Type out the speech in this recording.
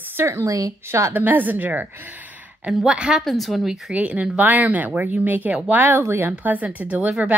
Certainly shot the messenger. And what happens when we create an environment where you make it wildly unpleasant to deliver bad